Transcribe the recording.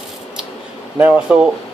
Now I thought,